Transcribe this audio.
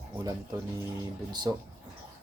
Ulam to ni Bunso.